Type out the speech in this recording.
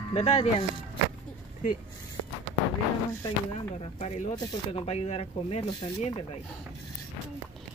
¿Verdad, Adriana? Sí. Adriana nos está ayudando a raspar elotes porque nos va a ayudar a comerlos también, ¿verdad?